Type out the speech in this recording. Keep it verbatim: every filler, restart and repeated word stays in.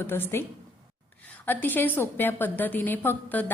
होत असते. अतिशय सोप्या पद्धतीने फक्त.